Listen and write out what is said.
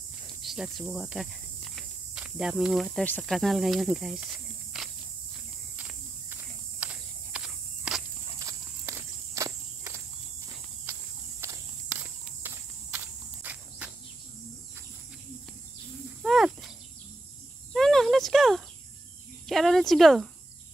There's lots of water. Daming water sa kanal ngayon, guys. What? No, let's go. Chiara, let's go.